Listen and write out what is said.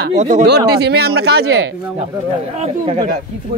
দৌড় দিছি আমি আমরা কাজে।